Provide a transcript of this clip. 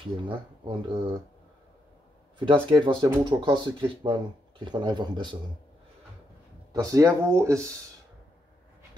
Viel, ne? Und für das Geld, was der Motor kostet, kriegt man einfach einen besseren. Das Servo ist